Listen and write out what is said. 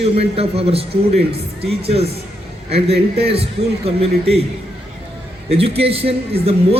Achievement of our students, teachers, and the entire school community. Education is the most